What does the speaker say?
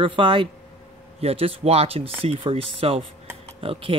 Certified? Yeah, just watch and see for yourself. Okay.